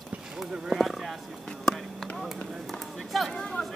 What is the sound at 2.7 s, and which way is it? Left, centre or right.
Speech, centre.